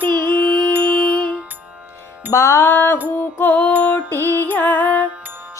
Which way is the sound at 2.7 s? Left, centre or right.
Left.